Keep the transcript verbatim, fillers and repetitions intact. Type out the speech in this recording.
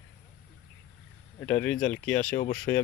এটার রেজাল্ট কী আসে অবশ্যই।